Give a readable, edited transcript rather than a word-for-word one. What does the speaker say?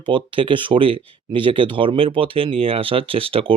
পথ থেকে সরে নিজেকে ধর্মের পথে নিয়ে আসার চেষ্টা।